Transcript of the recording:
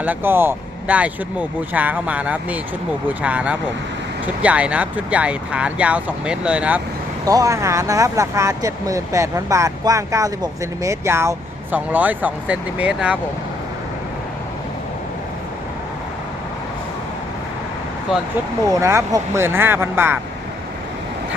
แล้วก็ได้ชุดหมู่บูชาเข้ามานะครับ นี่ชุดหมู่บูชานะครับผมชุดใหญ่นะครับ ชุดใหญ่ฐานยาว 2 เมตรเลยนะครับ โต๊ะอาหารนะครับ ราคา 78,000 บาท กว้าง 96เซนติเมตรยาว 202เซนติเมตรนะครับผม ส่วนชุดหมู่นะครับ 65,000 บาท